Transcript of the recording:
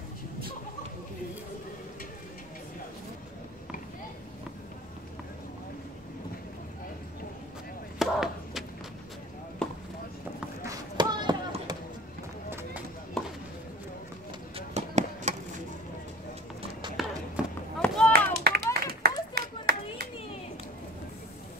Wow, pa bolje pusti ako na liniji.